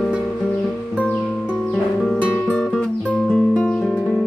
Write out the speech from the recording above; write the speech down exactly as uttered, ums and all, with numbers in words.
(no speech)